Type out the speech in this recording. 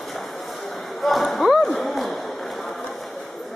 Boum.